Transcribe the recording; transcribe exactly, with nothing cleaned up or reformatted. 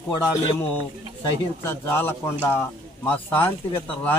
కూడా మేము సహించజాలకుండా మా శాంతియుత.